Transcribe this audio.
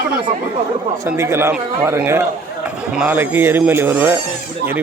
சந்திக்கலாம். பாருங்கள், நாளைக்கு எரிமேலி வருவேன்.